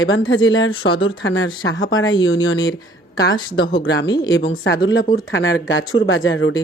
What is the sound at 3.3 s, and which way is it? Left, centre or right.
Speech, centre.